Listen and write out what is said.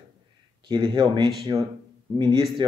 Que Ele realmente ministre.